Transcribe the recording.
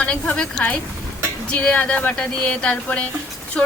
অনেকভাবে খাই, জিরে আদা বাটা দিয়ে, তারপরে।